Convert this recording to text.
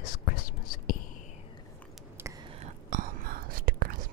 Is Christmas Eve. Almost Christmas.